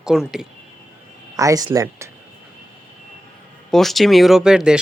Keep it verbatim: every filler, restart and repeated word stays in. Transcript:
কোনটি? আইসল্যান্ড। পশ্চিম ইউরোপের দেশ।